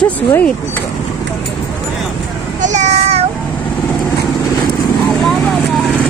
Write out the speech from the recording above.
Just wait. Hello.